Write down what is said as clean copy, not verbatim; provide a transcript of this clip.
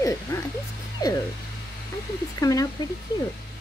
Cute, huh? He's cute. I think he's coming out pretty cute.